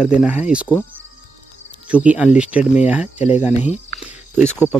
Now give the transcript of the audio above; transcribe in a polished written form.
देना है इसको, क्योंकि अनलिस्टेड में यह चलेगा नहीं। तो इसको।